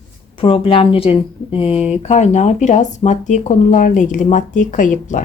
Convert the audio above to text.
Problemlerin kaynağı biraz maddi konularla ilgili maddi kayıplar.